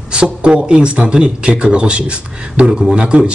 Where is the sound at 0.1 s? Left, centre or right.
Centre.